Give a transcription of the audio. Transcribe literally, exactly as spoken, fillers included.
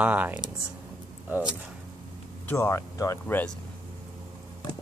Lines of dark, dark resin.